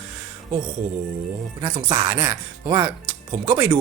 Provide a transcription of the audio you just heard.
โอ้โห น่าสงสารน่ะ เพราะว่าผมก็ไปดู